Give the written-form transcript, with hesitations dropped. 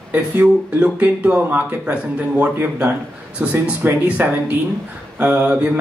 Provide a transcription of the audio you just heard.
If you look into our market presence and what we have done, so since 2017, we have